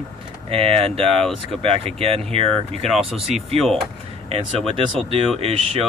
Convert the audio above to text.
And let's go back again here. You can also see fuel. And so what this will do is show